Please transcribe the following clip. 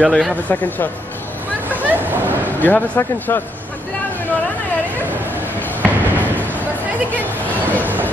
يلا، you have a second shot. ما ربحت. You have a second shot. عم تلعب من ورانا يا ريم، بس هيدي كانت ثقيلة.